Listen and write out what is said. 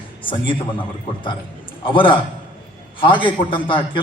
ಸಂಗೀತವನ್ನು ಅವರು ಕೊಡ್ತಾರೆ. ಅವರ ಹಾಗೆ ಕೊಟ್ಟಂತಹ.